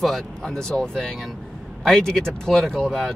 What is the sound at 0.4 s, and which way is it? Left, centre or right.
Speech, centre.